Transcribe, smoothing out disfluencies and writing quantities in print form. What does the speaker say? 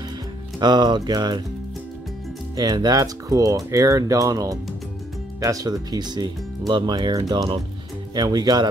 Oh, God. And that's cool. Aaron Donald. That's for the PC. Love my Aaron Donald. And we got a